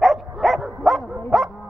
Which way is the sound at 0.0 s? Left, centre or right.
Centre.